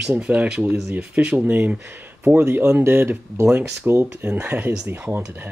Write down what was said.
Factual is the official name for the undead blank sculpt, and that is the Haunted